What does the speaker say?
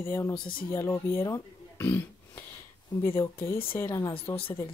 Video, no sé si ya lo vieron. Un video que hice, eran las 12 del